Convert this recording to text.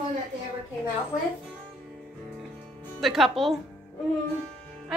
One that they ever came out with. The couple? Mm-hmm.